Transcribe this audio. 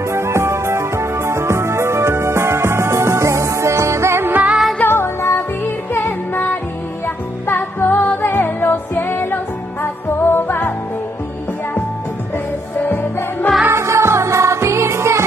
El 13 de mayo la Virgen María bajó de los cielos a Coba de Iría. El 13 de mayo la Virgen.